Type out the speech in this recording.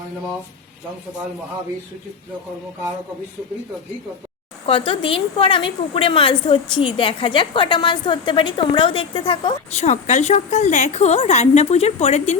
নমঃ। ধ্বংসপাল মহাবীর সুচিত্র কর্মকারক বিশ্বকৃত ধীকর্ত। কতদিন পর আমি পুকুরে মাছ ধরছি, দেখা যাক কটা মাছ ধরতে পারি, তোমরাও দেখতে থাকো। সকাল সকাল দেখো রান্না পুজোর পরের দিন।